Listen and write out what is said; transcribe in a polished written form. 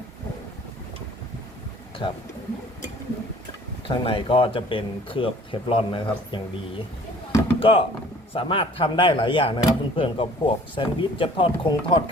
ครับ ข้างในก็จะเป็นเคลือบเทฟลอนนะครับอย่างดี ก็สามารถทำได้หลายอย่างนะครับเพื่อนๆก็พวกแซนด์วิชจะทอดคงทอด